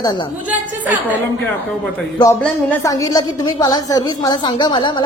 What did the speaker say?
त्यांना. मुझे अच्छे से आता है. प्रॉब्लम क्या है आपका, वो बताइए. प्रॉब्लेम मी सांगितलं की तुम्ही मला सर्व्हिस मला सांगा, मला.